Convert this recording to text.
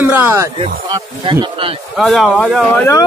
आ जाओ आ जाओ आ जाओ।